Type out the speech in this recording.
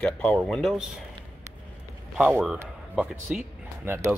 Got power windows, power bucket seat, and that does